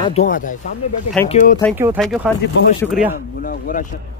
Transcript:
Thank you, thank you, thank you Khan ji, बहुत शुक्रिया।